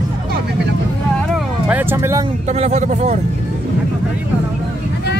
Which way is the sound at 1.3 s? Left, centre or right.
Centre.